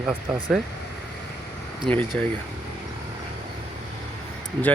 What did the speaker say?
রাস্তা আছে এই জায়গা।